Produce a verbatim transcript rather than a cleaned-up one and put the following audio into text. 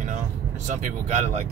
You know, some people got it like.